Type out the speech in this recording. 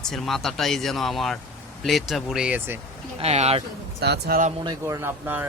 মাথাটাই যেন আমার প্লেটটা ভরে গেছে। হ্যাঁ, আর তাছাড়া মনে করেন আপনার।